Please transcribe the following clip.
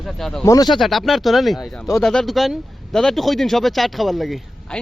মনসা চাট আপনার তো না নি? তো দাদার দোকান, দাদা একটু কই দিন সবে চাট খাবার লাগে।